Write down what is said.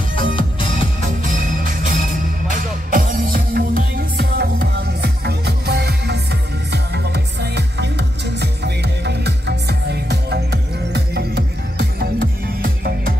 Quá rộng.